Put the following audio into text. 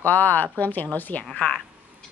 ก็เพิ่มเสียงลดเสียงค่ะ